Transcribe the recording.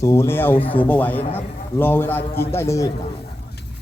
สู้แล้วสู้บ่ไหวนะครับ รอเวลาจริงได้เลย